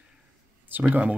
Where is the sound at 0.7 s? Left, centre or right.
Right.